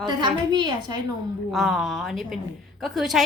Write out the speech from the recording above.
แต่ทำให้พี่อะใช้นมวัว อ๋อ อันนี้เป็นก็คือใช้